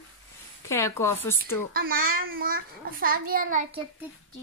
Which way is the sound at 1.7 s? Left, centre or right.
Right.